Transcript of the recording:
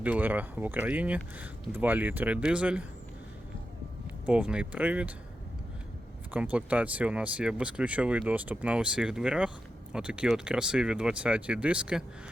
Дилера в Україні. 2 літри дизель, повний привід. В комплектації у нас є безключовий доступ на усіх дверях. Отакі от красиві 20-ті диски.